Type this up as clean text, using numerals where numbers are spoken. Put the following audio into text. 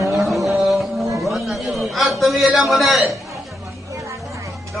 આ તમે એટલે મને.